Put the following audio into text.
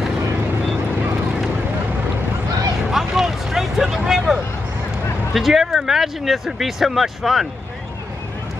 I'm going straight to the river. Did you ever imagine this would be so much fun?